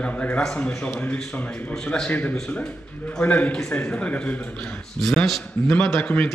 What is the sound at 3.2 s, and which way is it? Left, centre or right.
A man's voice, centre.